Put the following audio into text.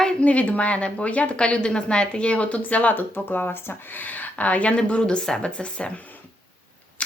Не від мене, бо я така людина, знаєте, я його тут взяла, тут поклала все. Я не беру до себе це все.